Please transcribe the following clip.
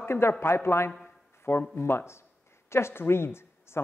In their pipeline for months. Just read some.